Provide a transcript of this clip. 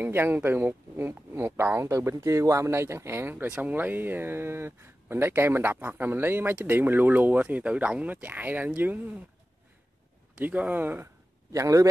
Giăng từ một đoạn từ bên kia qua bên đây chẳng hạn, rồi xong mình lấy cây mình đập hoặc là mình lấy máy chích điện mình lùa lùa thì tự động nó chạy ra nó dướng. Chỉ có giăng lưới.